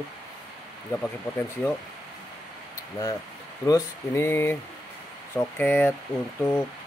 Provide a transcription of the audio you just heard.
Nggak pakai potensio. Nah, terus ini soket untuk